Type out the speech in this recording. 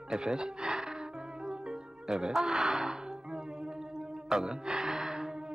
Efes. Evet. Alın.